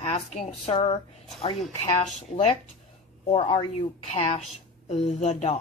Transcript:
Asking, sir, are you Cash Licht or are you Cash the Dog?